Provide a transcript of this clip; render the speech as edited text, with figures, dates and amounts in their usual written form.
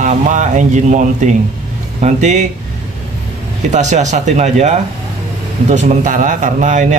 Sama engine mounting. Nanti kita siasatin aja untuk sementara karena ini.